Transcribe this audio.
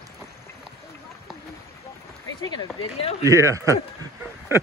Are you taking a video? Yeah.